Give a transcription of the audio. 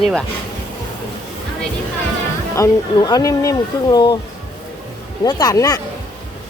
ดีว่ะ เอาหนูเอานิ่มๆครึ่งโล เนื้อสันน่ะ